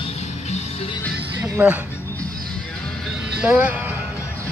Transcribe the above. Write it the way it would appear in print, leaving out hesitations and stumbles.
No. No.